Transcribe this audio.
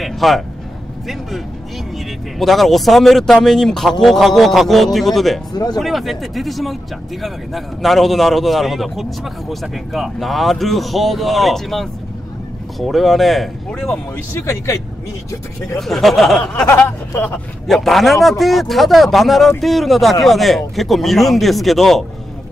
はい。全部インに入れて。もうだから収めるためにも加工加工加工っていうことで。これは絶対出てしまうっちゃ。でかかけ中が。なるほどなるほどなるほど。こっちは加工したけんか。なるほど。これ自慢っすよ。これはね。これはもう1週間に1回見に行っちゃったけんか。いや、バナナテール、ただバナナテールなだけはね、結構見るんですけど。